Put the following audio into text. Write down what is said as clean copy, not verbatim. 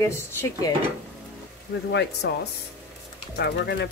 Chicken with white sauce, but we're gonna